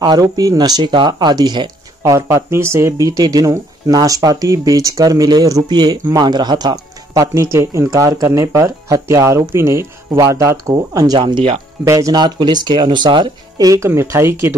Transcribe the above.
आरोपी नशे का आदी है और पत्नी से बीते दिनों नाशपाती बेचकर मिले रुपये मांग रहा था। पत्नी के इनकार करने पर हत्या आरोपी ने वारदात को अंजाम दिया। बैजनाथ पुलिस के अनुसार एक मिठाई की।